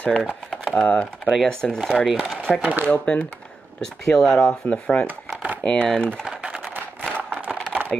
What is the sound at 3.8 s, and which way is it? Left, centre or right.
Speech, centre.